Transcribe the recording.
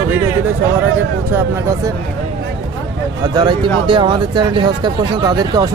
Video দিলে সবার আগে পৌঁছায় আপনার কাছে। আর যারা ইতিমধ্যে আমাদের চ্যানেলটি সাবস্ক্রাইব করছেন তাদেরকে।